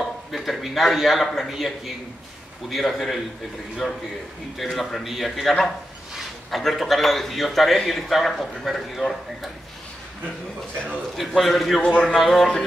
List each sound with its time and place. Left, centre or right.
0.0 s a sound: centre
2.7 s a man's voice: centre
11.1 s a man's voice: centre
11.8 s speech: left
12.2 s a man's voice: centre